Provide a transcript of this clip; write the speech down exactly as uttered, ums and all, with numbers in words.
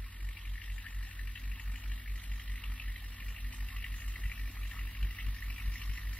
(no speech)